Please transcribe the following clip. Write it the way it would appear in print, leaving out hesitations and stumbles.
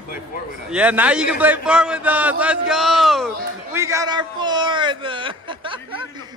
Play four with us. Yeah, now you can play four with us. Let's go. We got our fourth.